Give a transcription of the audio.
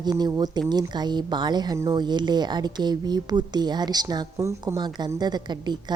ನೀವು ತೆಂಗಿನಕಾಯಿ, ಬಾಳೆಹಣ್ಣು, ಎಲೆ, ಅಡಿಕೆ, ವಿಭೂತಿ, ಅರಿಶಿನ, ಕುಂಕುಮ, ಗಂಧದ ಕಡ್ಡಿ,